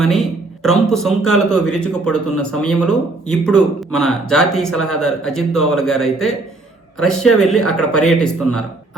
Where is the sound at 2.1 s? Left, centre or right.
Left.